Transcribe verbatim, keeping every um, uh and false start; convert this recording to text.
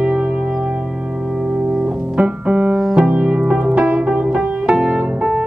(no speech)